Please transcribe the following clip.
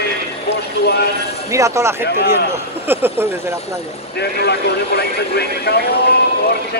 Mira a toda la gente viendo desde la playa.